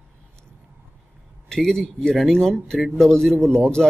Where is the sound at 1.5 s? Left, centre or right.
Centre.